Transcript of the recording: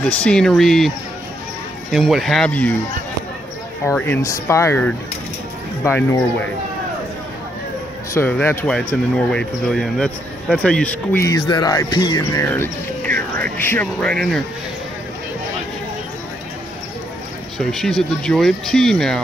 The scenery and what have you are inspired by Norway. So that's why it's in the Norway Pavilion. That's how you squeeze that IP in there. Get it right, shove it right in there. So she's at the Joy of Tea now.